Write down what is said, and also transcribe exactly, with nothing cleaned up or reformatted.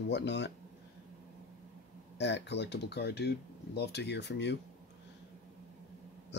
Whatnot at Collectible Card Dude. Love to hear from you.